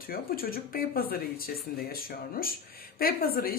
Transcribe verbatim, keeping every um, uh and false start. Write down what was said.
Bu çocuk Beypazarı ilçesinde yaşıyormuş. Beypazarı.